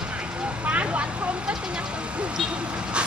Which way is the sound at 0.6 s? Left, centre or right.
Right.